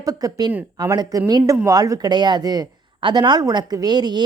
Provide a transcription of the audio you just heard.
இறப்புக்கு பின் அவனுக்கு மீண்டும் வாழ்வு கிடையாது. அதனால் உனக்கு வேறு.